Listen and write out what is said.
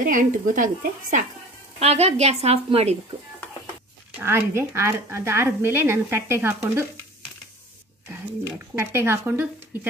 ಅಂಟು ಗೊತ್ತಾಗುತ್ತೆ, ಸಾಕು. ಆಗ ಗ್ಯಾಸ್ ಆಫ್ ಮಾಡಿಬೇಕು. ಆರಿದೆ. ಅದು ಆರಿದ್ಮೇಲೆ ನಾನು ತಟ್ಟೆಗೆ ಹಾಕ್ಕೊಂಡು ಈ.